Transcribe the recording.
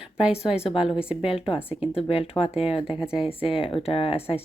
Price ওয়াইজও ভালো হয়েছে, বেল্টও আছে, কিন্তু বেল্ট হওয়াতে দেখা যায় যে ওইটা সাইজ।